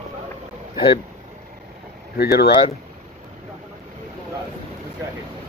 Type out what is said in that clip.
Hey, can we get a ride? This guy here.